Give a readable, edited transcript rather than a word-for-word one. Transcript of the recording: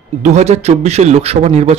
2024-এর লোকসভা নির্বাচন।